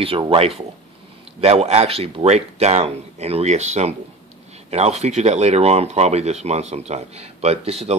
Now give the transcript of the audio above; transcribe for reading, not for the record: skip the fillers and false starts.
Rifle that will actually break down and reassemble. And I'll feature that later on, probably this month sometime. But this is the